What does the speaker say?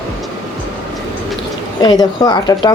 এই দেখো আটাটা।